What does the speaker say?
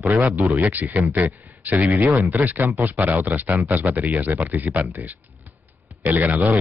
Prueba, duro y exigente, se dividió en tres campos para otras tantas baterías de participantes. El ganador.